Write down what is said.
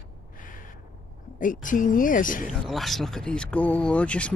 18 years. Give you another last look at these gorgeous